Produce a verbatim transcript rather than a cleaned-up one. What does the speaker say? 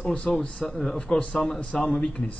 Also, uh, of course, some some weakness.